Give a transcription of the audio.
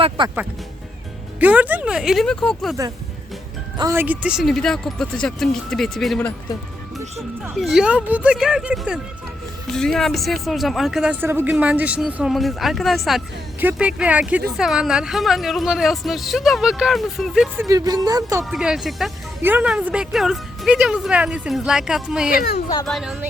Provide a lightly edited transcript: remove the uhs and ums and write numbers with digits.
Bak bak bak. Gördün mü? Elimi kokladı. Aa gitti şimdi, bir daha koklatacaktım, gitti, Beti beni bıraktı. Ya bu da gerçekten. Rüya, bir şey soracağım. Arkadaşlara bugün bence şunu sormalıyız. Arkadaşlar, köpek veya kedi sevenler hemen yorumlara yazsınlar. Şuna bakar mısınız? Hepsi birbirinden tatlı gerçekten. Yorumlarınızı bekliyoruz. Videomuzu beğendiyseniz like atmayı, Kanalımıza abone olmayı.